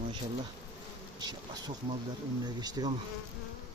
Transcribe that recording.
Maşallah. İnşallah sokmazlar. Önüne geçtik ama.